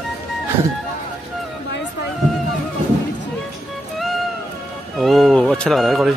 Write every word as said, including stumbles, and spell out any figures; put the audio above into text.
बाईस तारीख को भी काम कंप्लीट किया। ओ अच्छा लग रहा है कॉलेज।